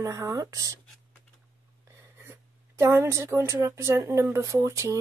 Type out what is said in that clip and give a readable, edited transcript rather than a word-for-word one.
Of hearts. Diamonds is going to represent number 14.